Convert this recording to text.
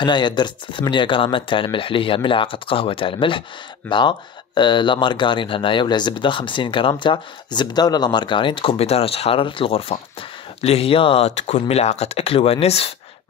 هنايا درت 8 غرامات تاع الملح اللي هي ملعقة قهوة تاع الملح مع la margarine هنايا ولا زبدة، 50 غرام تاع زبدة ولا la margarine تكون بدرجة حرارة الغرفة، اللي هي تكون ملعقة اكل ونصف.